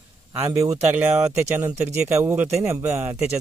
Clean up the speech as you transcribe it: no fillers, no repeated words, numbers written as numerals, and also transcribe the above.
आंबे उतारल्यावर त्याच्यानंतर जे काय उरत आहे ना त्याच्या.